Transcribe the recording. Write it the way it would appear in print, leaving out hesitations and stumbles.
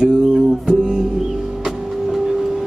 To be.